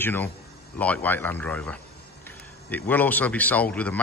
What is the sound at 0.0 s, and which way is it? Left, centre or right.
A man's voice, centre.